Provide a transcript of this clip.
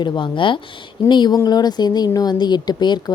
விடுவாங்க. இன்னும் இவங்களோட சேர்ந்து இன்னும் வந்து 8 பேருக்கு.